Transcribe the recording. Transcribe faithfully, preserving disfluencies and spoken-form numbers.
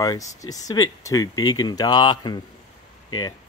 It's just a bit too big and dark, and yeah.